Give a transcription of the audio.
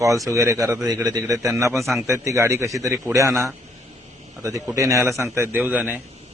Calls वगैरे करत आहेत इकडे तिकडे. त्यांना पण सांगतायत ती गाडी कशी तरी पुढे आणा. आता ती कुठे न्यायला सांगतायत देव जाणे.